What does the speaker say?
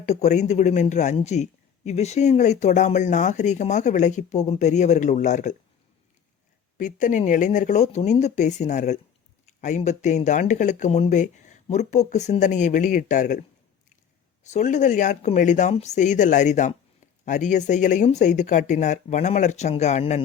குறைந்துவிடும் என்று அஞ்சி இவ்விஷயங்களை தொடாமல் நாகரீகமாக விலகிப் போகும் பெரியவர்கள் உள்ளார்கள். பித்தனின் இளைஞர்களோ துணிந்து பேசினார்கள். 55 ஆண்டுகளுக்கு முன்பே முற்போக்கு சிந்தனையை வெளியிட்டார்கள். சொல்லுதல் யாருக்கும் எளிதாம், செய்தல் அரிதாம். அரிய செயலையும் செய்து காட்டினார் வனமலர் சங்க அண்ணன்.